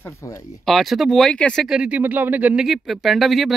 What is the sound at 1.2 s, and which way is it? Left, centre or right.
Speech, centre.